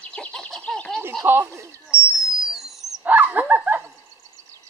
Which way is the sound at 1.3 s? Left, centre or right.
Right.